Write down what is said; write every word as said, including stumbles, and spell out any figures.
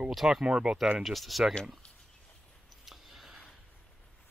But we'll talk more about that in just a second.